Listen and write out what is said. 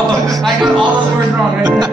I got all those words wrong right there.